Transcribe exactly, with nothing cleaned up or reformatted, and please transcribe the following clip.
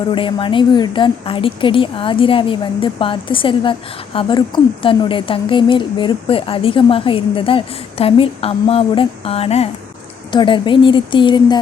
அவருடைய மனைவியுடன் அடிக்கடி ஆதிராவை வந்து பார்த்து செல்வார். அவருக்கும் தன்னுடைய தங்கை மேல் வெறுப்பு அதிகமாக இருந்ததால் தமிழ் அம்மாவுடன் ஆன தொடர்பை நிறுத்தியிருந்தார்.